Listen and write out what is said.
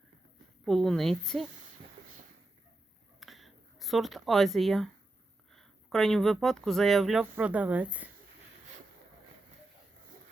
Полуниці. Сорт Азія. В крайньому випадку заявляв продавець.